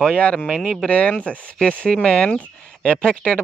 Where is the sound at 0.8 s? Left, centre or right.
Left.